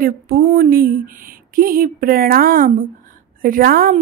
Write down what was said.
पुनि किहि प्रणाम। राम।